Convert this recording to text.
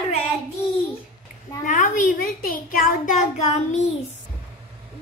Ready. Now we will take out the gummies.